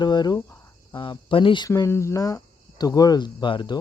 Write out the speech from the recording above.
ಪನಿಷ್ಮೆಂಟನ್ನ ತಗೊಳ್ಬಾರ್ದು.